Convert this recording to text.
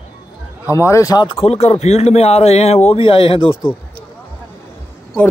हमारे साथ खुलकर फील्ड में आ रहे हैं, वो भी आए हैं दोस्तों। और।